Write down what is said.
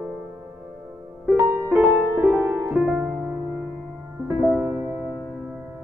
(no speech)